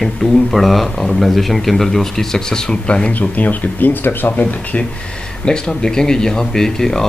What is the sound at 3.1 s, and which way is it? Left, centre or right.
Speech, left.